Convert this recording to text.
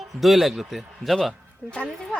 দোয়েল এগ্রোতে যাবা? তুমি পানি দিবা?